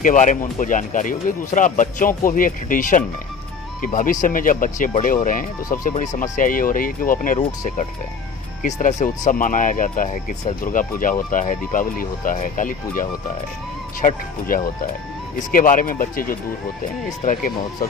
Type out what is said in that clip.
के बारे में उनको जानकारी होगी। दूसरा, बच्चों को भी एक ट्रेडिशन में कि भविष्य में जब बच्चे बड़े हो रहे हैं तो सबसे बड़ी समस्या ये हो रही है कि वो अपने रूट से कट रहे हैं। किस तरह से उत्सव मनाया जाता है, किस तरह दुर्गा पूजा होता है, दीपावली होता है, काली पूजा होता है, छठ पूजा होता है, इसके बारे में बच्चे जो दूर होते हैं, इस तरह के महोत्सव।